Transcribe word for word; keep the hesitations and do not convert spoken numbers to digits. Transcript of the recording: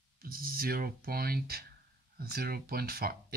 zero point zero point five.